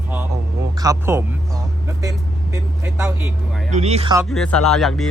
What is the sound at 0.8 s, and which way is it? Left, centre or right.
Speech, centre.